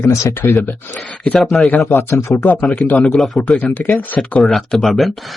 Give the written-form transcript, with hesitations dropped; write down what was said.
এখানে সেট হয়ে যাবে। এছাড়া আপনারা এখানে পাচ্ছেন ফটো, আপনারা কিন্তু অনেকগুলো ফটো এখান থেকে সেট করে রাখতে পারবেন।